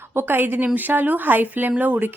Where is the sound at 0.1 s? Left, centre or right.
Right.